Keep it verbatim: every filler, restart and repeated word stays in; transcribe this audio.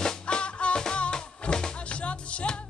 I, I, I, I shot the sheriff.